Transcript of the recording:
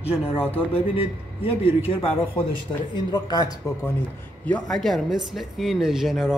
ژنراتور ببینید یه breaker برای خودش داره، این رو قطع بکنید. یا اگر مثل این.